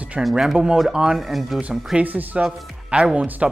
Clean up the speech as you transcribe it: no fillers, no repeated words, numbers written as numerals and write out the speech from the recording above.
To turn Rambo mode on and do some crazy stuff, I won't stop.